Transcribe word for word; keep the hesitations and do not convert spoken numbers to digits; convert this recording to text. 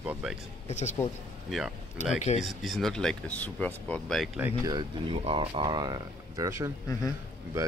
Sport bikes. It's a sport. Yeah, like Okay. it's, it's not like a super sport bike like uh, the new R R version, Mm-hmm. but.